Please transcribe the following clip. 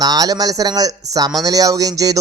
4 മത്സരങ്ങൾ സമനിലയാവുകയും ചെയ്തു.